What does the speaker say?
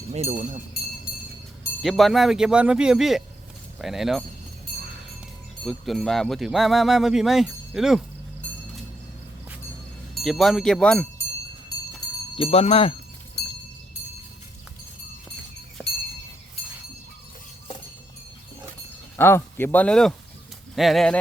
ไม่โดนครับ เก็บบอลมาไปเก็บบอลมาพี่พี่ ไปไหนแล้ว ฝึกจนมาบ่ถึงมามามามาพี่ไหมเร็วๆเก็บบอลไปเก็บบอล เก็บบอลมา เอาเก็บบอลเร็วๆแน่แน่แน่